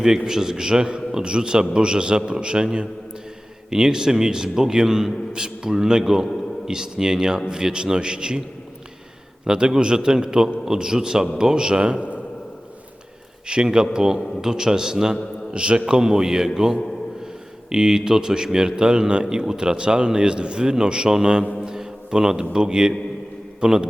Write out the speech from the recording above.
Człowiek przez grzech odrzuca Boże zaproszenie i nie chce mieć z Bogiem wspólnego istnienia w wieczności, dlatego że ten, kto odrzuca Boże, sięga po doczesne, rzekomo Jego, i to, co śmiertelne i utracalne, jest wynoszone ponad